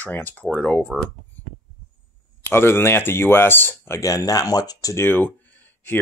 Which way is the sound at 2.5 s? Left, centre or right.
Left.